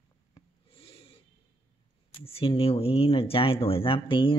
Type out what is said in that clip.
Xin lưu ý là trai tuổi Giáp Tý.